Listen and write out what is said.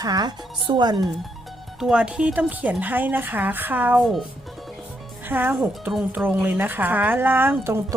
คะส่วน ตัวที่ต้องเขียนให้นะคะเข้า 5 6 ตรงๆเลยนะคะ ล่างต